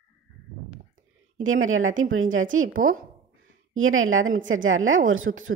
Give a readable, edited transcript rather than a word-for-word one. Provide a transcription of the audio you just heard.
இதே மாதிரி எல்லாத்தையும் பிழிஞ்சாச்சு. இப்போது ஈரம் இல்லாத மிக்சர் ஜாரில் ஒரு சுற்று.